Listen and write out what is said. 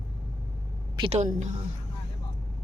พี่ต้นนะคะ